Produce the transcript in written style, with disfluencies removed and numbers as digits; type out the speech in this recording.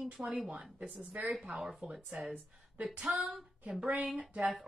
21. This is very powerful. It says, the tongue can bring death